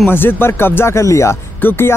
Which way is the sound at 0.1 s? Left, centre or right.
Left.